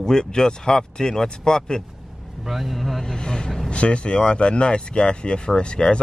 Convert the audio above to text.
Whip just hopped in. What's popping? Brand new. So you say you want a nice car for your first car. It's